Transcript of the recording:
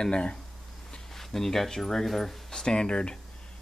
In there. Then you got your regular standard.